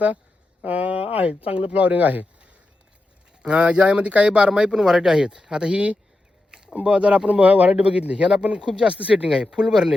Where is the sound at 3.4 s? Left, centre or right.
Right.